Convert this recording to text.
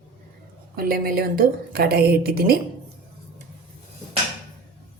ಒಲೆ ಮೇಲೆ ಒಂದು ಕಡಾಯಿ ಇಟ್ಟಿದ್ದೀನಿ.